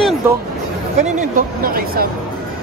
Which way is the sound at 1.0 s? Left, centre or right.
Right.